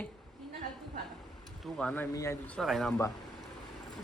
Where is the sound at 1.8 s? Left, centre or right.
Centre.